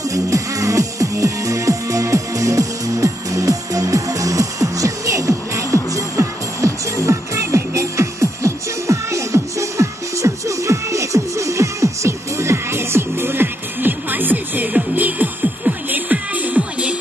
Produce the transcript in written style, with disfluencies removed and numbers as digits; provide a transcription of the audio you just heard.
门开。正月里来迎春花，迎春花开人人爱，迎春花呀迎春花，处处开呀处处开，幸福来呀幸福来，年华似水容易过，莫言爱呀莫言。